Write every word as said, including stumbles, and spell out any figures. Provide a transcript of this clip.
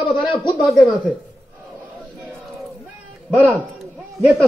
बता रहे हैं, आप खुद भाग गए वहां से। बहरहाल ये।